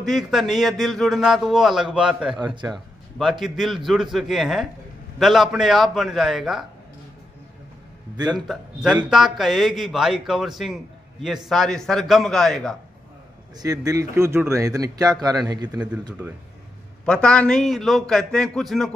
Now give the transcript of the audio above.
दिखता नहीं है दिल जुड़ना तो वो अलग बात है। अच्छा। बाकी दिल जुड़ चुके हैं, दल अपने आप बन जाएगा। जनता कहेगी भाई कंवर सिंह ये सारी सरगम गाएगा। ये दिल क्यों जुड़ रहे हैं इतने, क्या कारण है कि इतने दिल जुड़ रहे हैं? पता नहीं, लोग कहते हैं कुछ न।